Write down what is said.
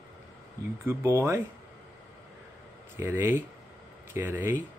You good boy. Kitty. Kitty.